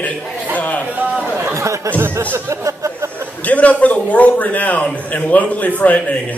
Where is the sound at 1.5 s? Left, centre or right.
Right.